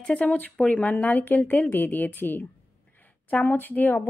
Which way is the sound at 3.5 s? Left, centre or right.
Left.